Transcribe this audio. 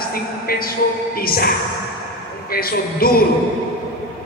Tin un peso pisá, un peso duru.